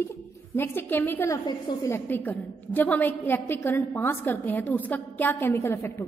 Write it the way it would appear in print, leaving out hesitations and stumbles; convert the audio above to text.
ठीक है, नेक्स्ट है chemical effects of electric current. जब हम एक electric current pass करते हैं तो उसका क्या केमिकल इफेक्ट होता है।